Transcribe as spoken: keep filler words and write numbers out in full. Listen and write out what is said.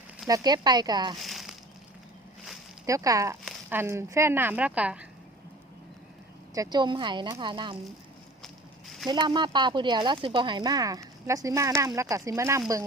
แล้วเก็บไปกะ เดี๋ยวกะอันแฟนน้ำแล้วกะ จะจมไหนะคะน้ำ เวลามาปลาผู้เดียวแล้วสิบ่ไหมาแล้วสิมาน้ำแล้วกะสิมาน้ำเบิง